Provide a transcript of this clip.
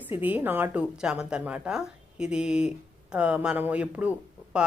ఇది నాటు చామంతి అనమాట. ఇది మనము ఎప్పుడు.